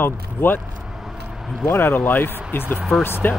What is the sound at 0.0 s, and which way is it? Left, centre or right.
Speech, left.